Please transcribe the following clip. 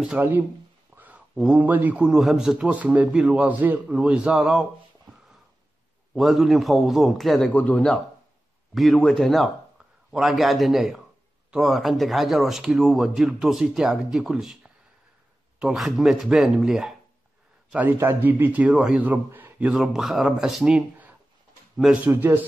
مستغانم، وهما اللي يكونوا همزة وصل ما بين الوزير الوزارة وهذو اللي مفوضوهم ثلاثة يقعدوا هنا، بيروات هنا، وراه قاعد هنايا. تروح عندك حاجة روح شكيلو هو، دير ال dossier تاعك، دير كلش، طول الخدمة تبان مليح. صح اللي تاع député يروح يضرب 4 سنين مرسيدس.